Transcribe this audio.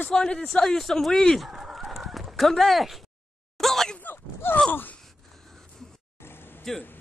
Just wanted to sell you some weed. Come back. Oh my God. Oh. Dude.